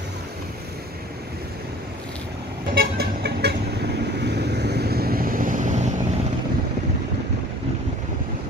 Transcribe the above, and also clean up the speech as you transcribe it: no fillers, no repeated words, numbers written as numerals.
(no speech)